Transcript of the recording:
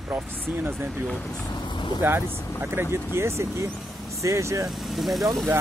Para oficinas, dentre outros lugares. Acredito que esse aqui seja o melhor lugar.